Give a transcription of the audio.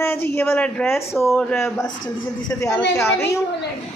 है जी ये वाला ड्रेस और बस जल्दी जल्दी से तैयार होकर आ गई हूँ।